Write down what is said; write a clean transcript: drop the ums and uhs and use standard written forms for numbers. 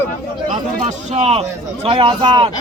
5500, 6000।